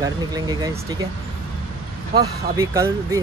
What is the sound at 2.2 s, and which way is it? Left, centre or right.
Speech, centre.